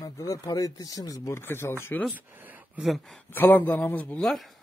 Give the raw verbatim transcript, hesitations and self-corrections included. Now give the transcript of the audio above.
Para ettiği için biz bu ırka çalışıyoruz. Bakın kalan danamız bunlar.